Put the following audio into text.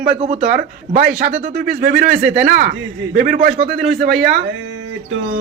ভাই কবুতর। ভাই, সাথে তো দুই পিস বেবি রয়েছে, তাই না? জি। বেবির বয়স কতদিন হয়েছে ভাইয়া? এই তো।